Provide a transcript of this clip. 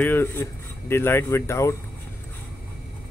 You the light without.